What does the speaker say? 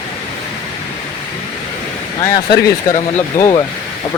અહીંયા સર્વિસ કરે, મતલબ ધોવે. આપણે.